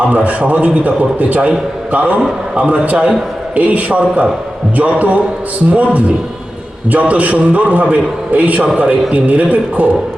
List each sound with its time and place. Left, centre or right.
0.1 s a man's voice: right